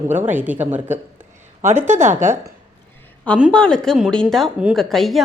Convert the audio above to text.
ஒரு ஐதீகம் இருக்குது. அடுத்ததாக அம்பாளுக்கு முடிந்தால் உங்கள் கையால்.